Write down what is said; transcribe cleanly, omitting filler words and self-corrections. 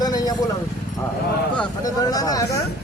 અહીંયા બોલાવું છું અને ધરણાના આગળ.